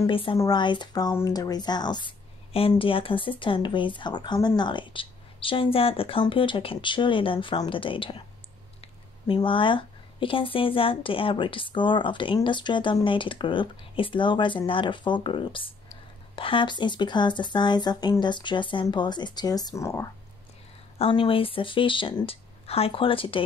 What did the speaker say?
Be summarized from the results, and they are consistent with our common knowledge, showing that the computer can truly learn from the data. Meanwhile, we can see that the average score of the industrial-dominated group is lower than other four groups. Perhaps it's because the size of industrial samples is too small. Only with sufficient, high-quality data.